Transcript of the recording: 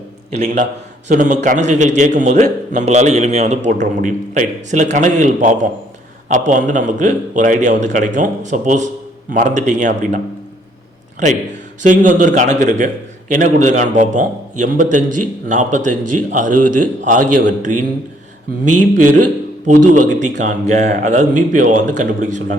இல்லைங்களா? ஸோ நம்ம கணக்குகள் கேட்கும்போது நம்மளால் எளிமையாக வந்து போட்டுற முடியும். ரைட், சில கணக்குகள் பார்ப்போம். அப்போ வந்து நமக்கு ஒரு ஐடியா வந்து கிடைக்கும். சப்போஸ் மறந்துட்டீங்க அப்படின்னா. ரைட், ஸோ இங்கே வந்து ஒரு கணக்கு இருக்குது. என்ன கொடுத்துருக்கான்னு பார்ப்போம். 85, 45, 60 ஆகியவற்றின் மீப்பெரு பொது வகுத்தி காண்க. அதாவது மீப்பேவை வந்து கண்டுபிடிக்க சொல்கிறாங்க.